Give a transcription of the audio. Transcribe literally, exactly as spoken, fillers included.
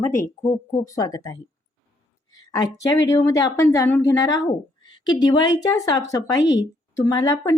मध्ये खूप खूप स्वागत आहे. आजच्या व्हिडिओमध्ये आपण जाणून घेणार आहोत की दिवाळीच्या साफसफाईत तुम्हाला पण.